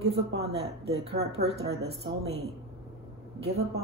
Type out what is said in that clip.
Give up on the current person or the soulmate. Give up